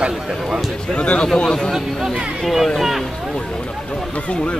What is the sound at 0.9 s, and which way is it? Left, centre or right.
Speech, left.